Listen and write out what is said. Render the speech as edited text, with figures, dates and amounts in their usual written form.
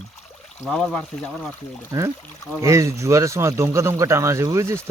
আবার বাড়তে, আবার বাড়তে। হ্যাঁ, এই জোয়ারের সময় দমকা দমকা টানা আছে, বুঝেছিস তো?